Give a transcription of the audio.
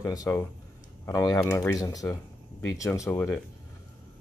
So I don't really have no reason to be gentle with it.